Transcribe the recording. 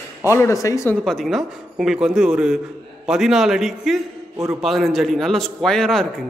ஹாலோட சைஸ் வந்து பார்த்திங்கன்னா உங்களுக்கு வந்து ஒரு 14 அடிக்கு ஒரு 15 அடி நல்ல ஸ்கொயராக இருக்குங்க.